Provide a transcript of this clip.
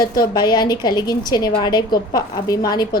భయాన్ని కలిగించని వాడే గొప్ప అభిమాని.